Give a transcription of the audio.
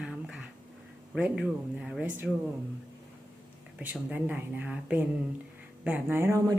ำค่ะ Red Room นะ Rest Room ไปชมด้านในนะคะ เป็น แบบไหนเรามา